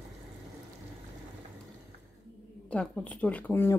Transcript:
Так, вот столько у меня.